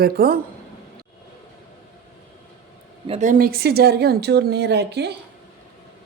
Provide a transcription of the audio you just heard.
ಬೇಕು. ಅದೇ ಮಿಕ್ಸಿ ಜಾರಿಗೆ ಒಂಚೂರು ನೀರು ಹಾಕಿ.